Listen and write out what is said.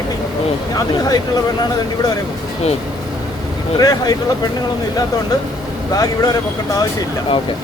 അതിന് ഹൈറ്റുള്ള പെണ്ണാണ് രണ്ട് ഇവിടെ വരെ പൊക്കും. ഇത്രയും ഹൈറ്റുള്ള പെണ്ണുങ്ങളൊന്നും ഇല്ലാത്തതുകൊണ്ട് ബാഗ് ഇവിടെ വരെ പൊക്കേണ്ട ആവശ്യമില്ല. ഓക്കെ.